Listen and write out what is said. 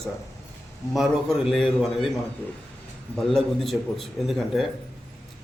మరొకరు లేరు అనేది మనకు బల్లగుద్ది చెప్పవచ్చు. ఎందుకంటే.